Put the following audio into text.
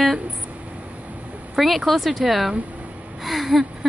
Bring it closer to him.